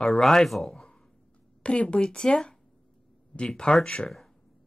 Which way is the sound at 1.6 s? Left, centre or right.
Left.